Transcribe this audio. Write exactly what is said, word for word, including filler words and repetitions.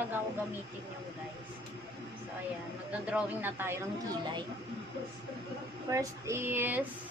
Ako gamitin yung guys. So, ayan. Magda-drawing na tayo ng kilay. First is